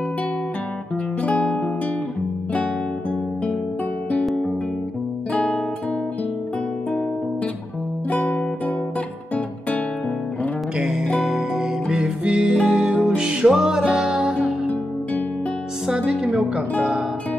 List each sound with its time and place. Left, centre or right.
1.2 s music: left
5.3 s guitar: left
8.2 s music: left
10.8 s music: centre
16.1 s a sound: right